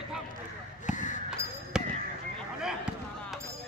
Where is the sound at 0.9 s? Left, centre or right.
Left.